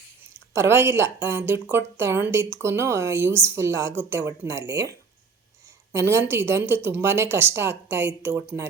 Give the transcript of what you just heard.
ಪರವಾಗಿಲ್ಲ, ದುಡ್ಡು ಕೊಟ್ಟು ತಗೊಂಡಿದ್ಕೂ ಯೂಸ್ಫುಲ್ ಆಗುತ್ತೆ ಒಟ್ಟಿನಲ್ಲಿ. ನನಗಂತೂ ಇದಂತೂ ತುಂಬಾ ಕಷ್ಟ ಆಗ್ತಾಯಿತ್ತು ಒಟ್ಟಿನಲ್ಲಿ.